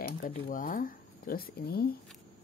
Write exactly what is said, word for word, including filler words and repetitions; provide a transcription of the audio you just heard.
Yang kedua, terus ini.